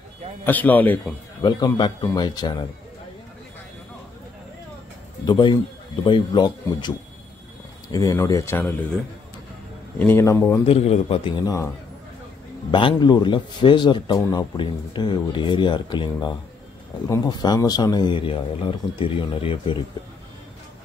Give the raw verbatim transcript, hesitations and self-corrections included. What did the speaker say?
அஸ்ஸலாமு அலைக்கும், welcome back to my channel Dubai Dubai vlog Mujju. இது என்னுடைய சேனல். இது இன்றைக்கி நம்ம வந்திருக்கிறது பார்த்திங்கன்னா பெங்களூரில் ஃபேசர் டவுன் அப்படின்ட்டு ஒரு ஏரியா இருக்கு இல்லைங்களா? அது ரொம்ப ஃபேமஸான ஏரியா, எல்லாருக்கும் தெரியும் நிறைய பேருக்கு.